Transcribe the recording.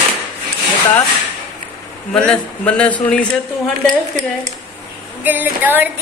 बता, मन्ने सुनी सै तू हांडे फिरे। दिल तोड़।